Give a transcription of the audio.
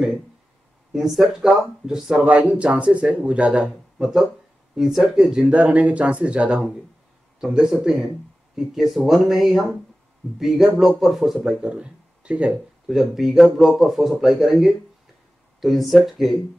में इंसेक्ट का जो सर्वाइविंग चांसेस है वो ज़्यादा है, मतलब इंसेक्ट के जिंदा रहने के चांसेस ज़्यादा होंगे। तो हम देख सकते हैं कि केस 1 में ही हम बिगर ब्लॉक पर फोर्स अप्लाई कर रहे हैं, ठीक है। तो जब बिगर ब्लॉक पर फोर्स अप्लाई करेंगे तो इंसेक्ट के